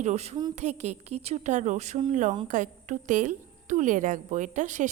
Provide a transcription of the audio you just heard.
রসুন থেকে কিছুটা রসুন লঙ্কা একটু তেল তুলে রাখবো, এটা শেষ।